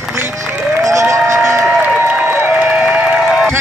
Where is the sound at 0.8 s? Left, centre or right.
Right.